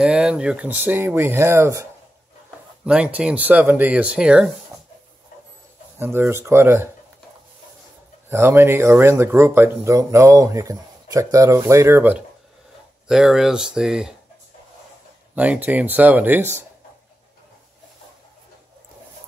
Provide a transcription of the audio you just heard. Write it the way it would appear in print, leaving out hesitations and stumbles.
And you can see we have 1970 is here. And there's quite a, how many are in the group, I don't know. You can check that out later, but there is the 1970s.